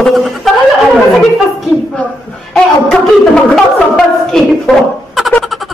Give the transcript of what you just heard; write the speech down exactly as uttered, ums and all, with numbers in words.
Ma cosa che fa schifo? Eh, ho capito, ma cosa fa schifo?